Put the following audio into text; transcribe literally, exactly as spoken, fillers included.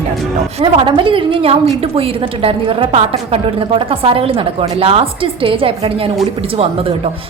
കേട്ടോ. അങ്ങനെ വടംവലി കഴിഞ്ഞ് ഞാൻ വീണ്ടും പോയി ഇരുന്നിട്ടുണ്ടായിരുന്നു. ഇവരുടെ പാട്ടൊക്കെ കണ്ടുകൊണ്ടിരുന്നപ്പോൾ അവിടെ കസാരകളി നടക്കുവാണ്. ലാസ്റ്റ് സ്റ്റേജ് ആയപ്പോഴാണ് ഞാൻ ഓടിപ്പിടിച്ച് വന്നത് കേട്ടോ.